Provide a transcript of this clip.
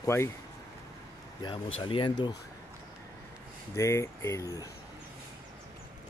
Ahí ya vamos saliendo de el.